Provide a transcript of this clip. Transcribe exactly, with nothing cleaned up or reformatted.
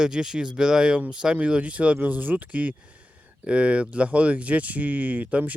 Dzieci zbierają, sami rodzice robią zrzutki yy, dla chorych dzieci. To mi się